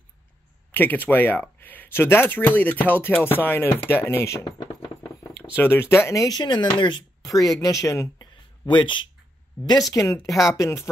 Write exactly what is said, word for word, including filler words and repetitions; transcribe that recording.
kick its way out. So that's really the telltale sign of detonation. So there's detonation and then there's pre-ignition, which this can happen from